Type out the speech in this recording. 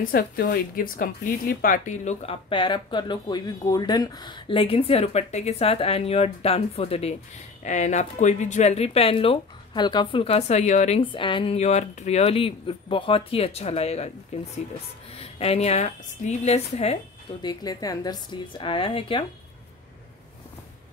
सकते हो। It gives completely party look. आप पेयर अप कर लो कोई भी गोल्डन लेगिंग्स या दुपट्टे के साथ and you are done for the day. And आप कोई भी ज्वेलरी पहन लो, हल्का फुल्का सा earrings, and you are really बहुत ही अच्छा लगेगा। You can see this. And यहाँ स्लीवलेस है तो देख लेते हैं अंदर स्लीव्स आया है क्या।